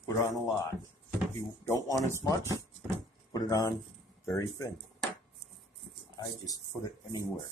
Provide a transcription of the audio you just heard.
put on a lot. If you don't want as much, put it on very thin. I just put it anywhere.